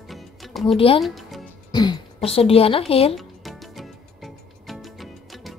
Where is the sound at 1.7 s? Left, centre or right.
Centre.